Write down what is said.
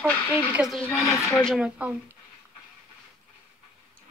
Part 3 because there's not enough storage on my phone.